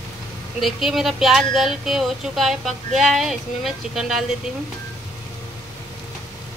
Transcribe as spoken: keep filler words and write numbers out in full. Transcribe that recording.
देखिए मेरा प्याज गल के हो चुका है, पक गया है। इसमें मैं चिकन डाल देती हूँ।